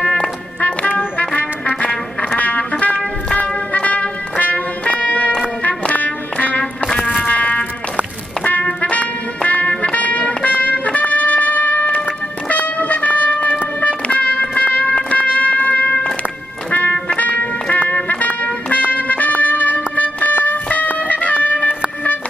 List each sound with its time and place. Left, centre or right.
0.0 s music: left
2.7 s music: left
3.3 s music: left
8.9 s music: left